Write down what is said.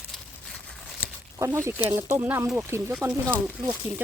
ก่อนเฮาสิแกงก็ต้มน้ำลวกถิ่มซะก่อนพี่น้อง ลวกถิ่ม